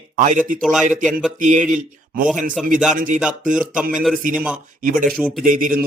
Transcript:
1987 മോഹൻ സംവിധാനം ചെയ്ത തീർത്ഥം എന്നൊരു സിനിമ ഇവിടെ ഷൂട്ട് ചെയ്തിരുന്നു.